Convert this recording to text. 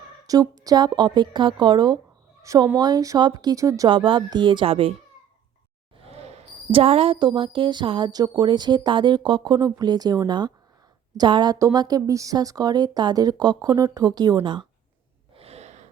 চুপচাপ অপেক্ষা করো, সময় সব কিছু জবাব দিয়ে যাবে। যারা তোমাকে সাহায্য করেছে তাদের কখনো ভুলে যেও না। যারা তোমাকে বিশ্বাস করে তাদের কখনো ঠকিও না।